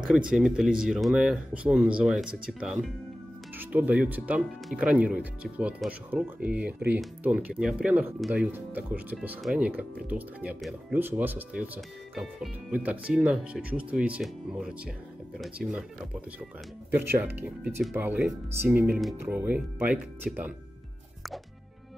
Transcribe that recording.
Покрытие металлизированное, условно называется титан. Что дает титан? Экранирует тепло от ваших рук и при тонких неопренах дают такое же теплосохранение, как при толстых неопренах. Плюс у вас остается комфорт. Вы тактильно все чувствуете, можете оперативно работать руками. Перчатки пятипалые, 7-миллиметровые, Пайк Титан.